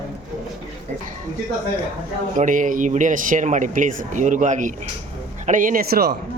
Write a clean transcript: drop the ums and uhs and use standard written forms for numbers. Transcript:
ಉಚಿತ ಸೇವೆ. ನೋಡಿ, ಈ ವಿಡಿಯೋನ ಶೇರ್ ಮಾಡಿ ಪ್ಲೀಸ್ ಇವ್ರಿಗೂ ಆಗಿ. ಅಣ್ಣ, ಏನು ಹೆಸರು?